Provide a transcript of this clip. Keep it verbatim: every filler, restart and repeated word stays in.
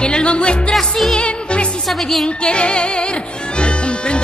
El alma muestra siempre si sabe bien querer. Al comprender.